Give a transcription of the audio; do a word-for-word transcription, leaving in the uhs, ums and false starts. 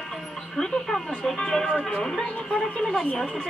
富士山の絶景を存分に楽しむのにおすす。